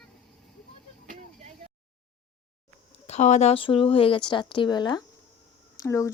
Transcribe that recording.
খাওয়া দাওয়া শুরু হয়ে গেছে রাত্রিবেলা। লোক।